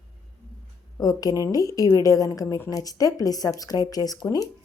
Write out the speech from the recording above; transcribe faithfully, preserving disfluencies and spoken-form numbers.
ఓకేనండి, ఈ వీడియో కనుక మీకు నచ్చితే ప్లీజ్ సబ్స్క్రైబ్ చేసుకుని.